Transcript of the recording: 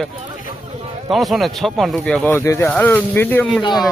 356 રૂપિયા ભાવ થયો છે. હાલ મીડિયમ.